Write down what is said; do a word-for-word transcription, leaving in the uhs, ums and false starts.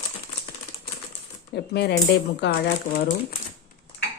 எப்பவுமே ரெண்டே முக்கால் அழாக்கு வரும்.